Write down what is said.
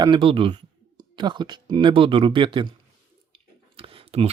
Я не буду, та хоч не буду робити, тому